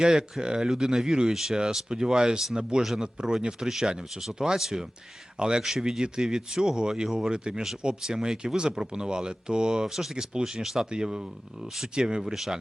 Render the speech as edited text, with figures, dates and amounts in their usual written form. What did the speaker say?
Я, як людина віруюча, сподіваюся на Боже надприродне втручання в цю ситуацію. Але якщо відійти від цього і говорити між опціями, які ви запропонували, то все ж таки Сполучені Штати є суттєвим вирішальним.